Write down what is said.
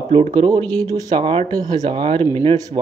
Upload करो। और ये जो 60,000 मिनट्स।